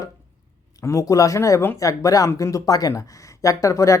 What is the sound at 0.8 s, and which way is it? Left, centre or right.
Speech, left.